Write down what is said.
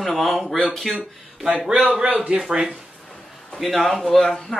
Along real cute, like real, real different. You know, well, not